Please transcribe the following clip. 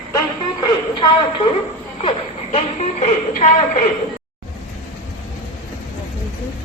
AC 3 3 6 AC 3 3.